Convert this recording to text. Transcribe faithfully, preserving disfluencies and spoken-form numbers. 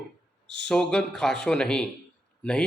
સોગંદ ખાશો નહીં, નહીં.